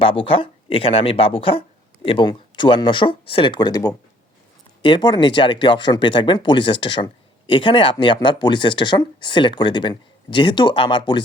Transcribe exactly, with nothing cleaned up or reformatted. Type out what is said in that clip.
বাবুখা, এখানে আমি বাবুখা এবং চুয়ান্নশো সিলেক্ট করে দিব। এরপর নিচে আরেকটি অপশন পেয়ে থাকবেন পুলিশ স্টেশন। এখানে আপনি আপনার police station select করে দিবেন। যেহেতু আমার পুলিশ।